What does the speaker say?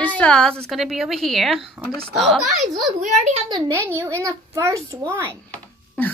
Sauce is gonna be over here on the stove. Oh, guys, look, we already have the menu in the first one.